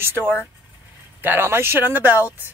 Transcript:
Store. Got all my shit on the belt.